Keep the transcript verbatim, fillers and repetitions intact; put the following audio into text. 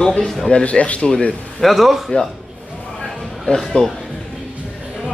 Ja, dit is echt stoer dit. Ja, toch? Ja. Echt top.